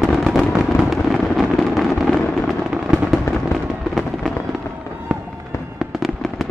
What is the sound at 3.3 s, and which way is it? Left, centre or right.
Fireworks, left.